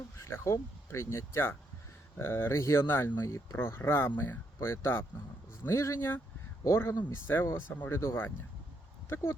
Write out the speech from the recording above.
Шляхом прийняття регіональної програми поетапного зниження органом місцевого самоврядування. Так от,